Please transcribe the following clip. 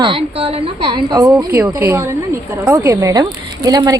Pant కావాలన్నా pant. Okay, madam, ఇలా మనకి.